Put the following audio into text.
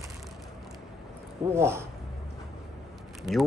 哇！